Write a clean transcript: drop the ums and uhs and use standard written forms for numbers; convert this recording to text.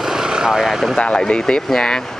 Thôi chúng ta lại đi tiếp nha.